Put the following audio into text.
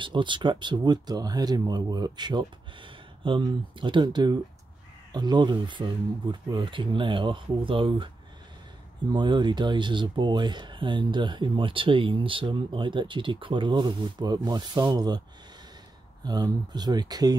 Odd scraps of wood that I had in my workshop. I don't do a lot of woodworking now, although in my early days as a boy and in my teens, I actually did quite a lot of woodwork. My father was very keen.